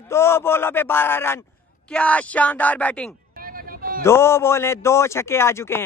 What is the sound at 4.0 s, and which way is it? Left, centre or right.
Speech, centre.